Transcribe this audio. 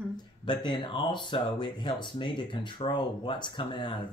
But then also it helps me to control what's coming out of